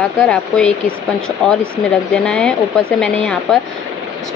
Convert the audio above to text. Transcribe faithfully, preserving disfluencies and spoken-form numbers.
कर आपको एक स्पंज और इसमें रख देना है। ऊपर से मैंने यहाँ पर।